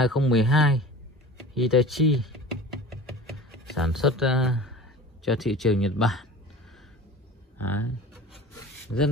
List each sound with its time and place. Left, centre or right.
0.0 s speech: centre
1.5 s a sound: centre
3.7 s speech: centre
7.5 s speech: left